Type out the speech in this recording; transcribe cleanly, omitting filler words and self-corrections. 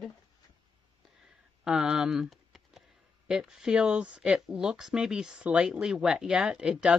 It looks maybe slightly wet yet. It does.